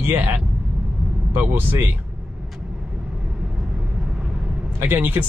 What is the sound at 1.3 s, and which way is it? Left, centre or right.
Speech, right.